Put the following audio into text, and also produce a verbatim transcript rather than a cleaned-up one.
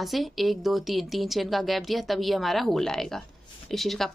से एक दो तीन, तीन चेन का गैप दिया तब ये हमारा होल आएगा। स्टिच का।